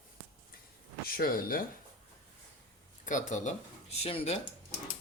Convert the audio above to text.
Şöyle katalım. Şimdi.